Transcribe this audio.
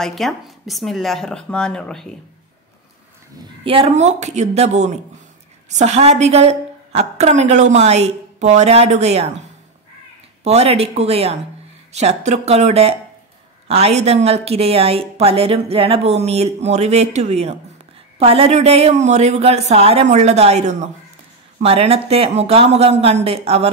വായിക്കാം. ബിസ്മില്ലാഹിർ റഹ്മാനിർ റഹീം. യർമൂക്ക് യുദ്ധഭൂമി. സഹാബികൾ അക്രമികളുമായി പോരടിക്കുകയാണ്. ശത്രുക്കളുടെ ആയുധങ്ങൾക്കിരയായി പലരും രണഭൂമിയിൽ മുറിവേറ്റു വീണു. പലരുടെയും മുറിവുകൾ സാരമുള്ളതായിരുന്നു. മരണത്തെ മുഖാമുഖം കണ്ട് അവർ